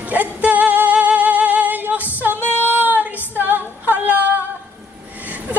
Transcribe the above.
Και τέλειωσα με άριστα, αλλά.